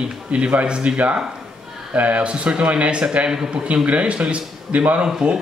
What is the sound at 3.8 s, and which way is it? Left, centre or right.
Speech, right.